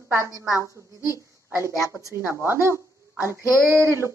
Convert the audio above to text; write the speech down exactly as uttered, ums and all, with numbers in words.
पाँच दिनमा आउँछु दिदी, अहिले भ्याएको छुइनँ भन्यो। अनि फेरि लु।